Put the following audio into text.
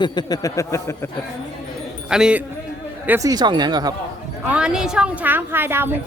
อันนี้ FC ช่องหยังเหรอครับ อ๋ออันนี้ช่องช้างพายดาวมง